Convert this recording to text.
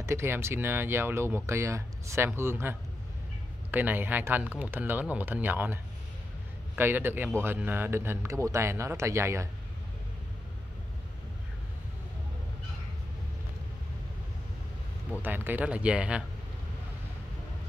Tiếp theo em xin giao lưu một cây sam hương ha. Cây này hai thân, có một thân lớn và một thân nhỏ nè. Cây đã được em bộ hình định hình, cái bộ tàn nó rất là dày rồi. Bộ tàn cây rất là dày ha.